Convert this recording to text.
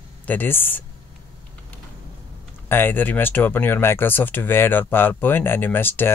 That is, either you must open your Microsoft Word or PowerPoint and you must